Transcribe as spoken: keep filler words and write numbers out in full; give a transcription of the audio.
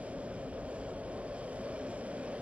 (no speech)